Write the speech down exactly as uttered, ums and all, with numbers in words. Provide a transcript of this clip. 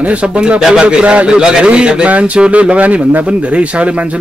भने सबभन्दा पहिलो कुरा यो धेरै मान्छेहरूले लगानी भन्दा पनि धेरै हिसाबले मान्छेले।